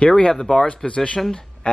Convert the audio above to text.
Here we have the bars positioned.